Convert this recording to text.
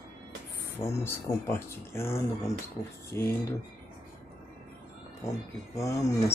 Vamos compartilhando, vamos curtindo. Vamos que vamos.